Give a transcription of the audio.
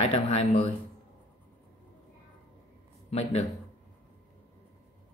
720 mét đường.